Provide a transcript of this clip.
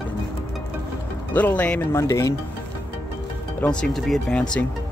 Been a little lame and mundane. I don't seem to be advancing.